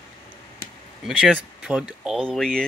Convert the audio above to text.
Make sure it's plugged all the way